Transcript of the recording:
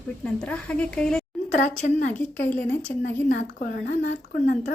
ಬಿಟ್ಟ ನಂತರ ಹಾಗೆ ಕೈಲೇ ನಂತರ ಚೆನ್ನಾಗಿ ಕೈಲೇನೆ ಚೆನ್ನಾಗಿ ನಾದ್ಕೊಳ್ಳೋಣ. ನಾದ್ಕೊಂಡ ನಂತರ.